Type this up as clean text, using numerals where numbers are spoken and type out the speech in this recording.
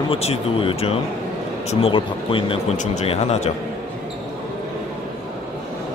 열무치도 요즘 주목을 받고 있는 곤충 중에 하나죠.